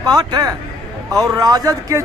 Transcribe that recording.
पाठ है और राजद के।